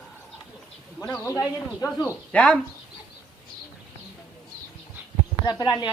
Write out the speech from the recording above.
મને ઊંઘ આવી છે તો ઊંઘ્યો છું. કેમ? અરે પેલા.